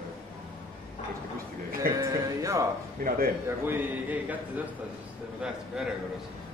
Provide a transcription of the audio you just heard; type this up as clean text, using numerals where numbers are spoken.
Tõstke püsti keegi. Jaa. Mina teen. Ja kui keegi kätt ei tõsta, siis teeme tähestiku järjekorras.